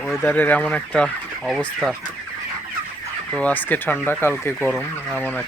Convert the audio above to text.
ওয়েদারের এমন একটা অবস্থা, তো আজকে ঠান্ডা কালকে গরম, এমন।